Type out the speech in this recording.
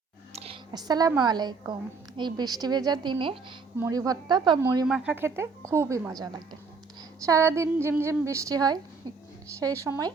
আসসালামু আলাইকুম। এই বৃষ্টি ভেজা দিনে মুড়ি ভর্তা বা মুড়ি মাখা খেতে খুবই মজা লাগে। সারাদিন ঝিমঝিম বৃষ্টি হয়, সেই সময়।